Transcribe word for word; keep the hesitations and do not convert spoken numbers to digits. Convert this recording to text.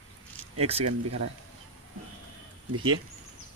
एक सेकंड दिखा रहा है, देखिए।